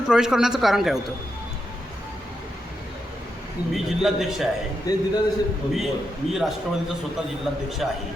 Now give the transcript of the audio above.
प्रवेश करण्याचं कारण काय होतं? मी जिल्हाध्यक्ष आहे. ते जिल्हाध्यक्ष. मी राष्ट्रवादीचा स्वतः जिल्हाध्यक्ष आहे.